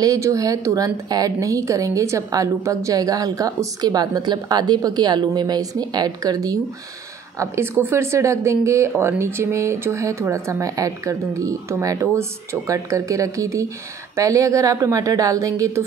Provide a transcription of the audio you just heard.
जो है तुरंत ऐड नहीं करेंगे, जब आलू पक जाएगा हल्का उसके बाद, मतलब आधे पके आलू में मैं इसमें ऐड कर दी हूँ। अब इसको फिर से ढक देंगे और नीचे में जो है थोड़ा सा मैं ऐड कर दूँगी टोमेटोज़ जो कट करके रखी थी। पहले अगर आप टमाटर डाल देंगे तो।